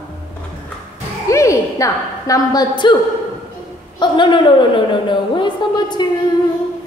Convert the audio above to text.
Yay! Now, number 2. Oh, no, no, no, no, no, no, no. Where's number 2?